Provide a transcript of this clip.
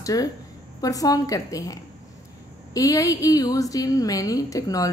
Perform करते हैं। AI is used in many technology.